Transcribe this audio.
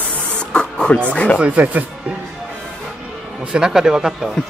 こいつか。そうそうそう。もう背中で分かったわ。